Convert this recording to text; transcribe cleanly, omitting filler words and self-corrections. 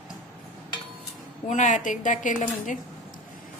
उन्हाळ्यात एकदा केलं म्हणजे.